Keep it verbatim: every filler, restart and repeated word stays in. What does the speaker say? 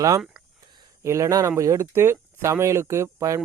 இல்லைன்னா நம்ம எடுத்து சமையலுக்கு பயன்.